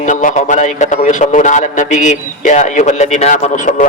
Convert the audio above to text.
الله وملائكته يصلون على النبي يا أيها الذين آمنوا صلوا.